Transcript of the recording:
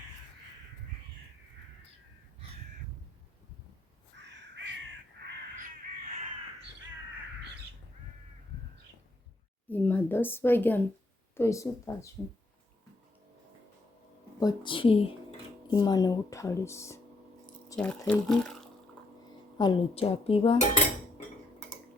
એમાં 10 વાગ્યા તોય સૂતા છે. પછી ઈમાને ઉઠાડીશ. ચા થઈ ગઈ, હાલો ચા પીવા.